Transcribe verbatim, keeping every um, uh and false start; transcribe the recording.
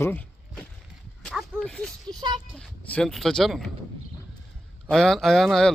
Abi bu düş düşer ki. Sen tutacaksın onu. Ayağın, ayağını ayarla.